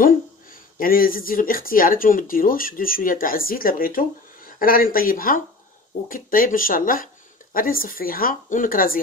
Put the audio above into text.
يعني زيت الزيتون اختياري، نتوما ما ديروش، ديروا شوية تاع الزيت لا بغيتو. أنا غادي نطيبها، وكي طيب ان شاء الله غادي نصفيها ونكرازيها.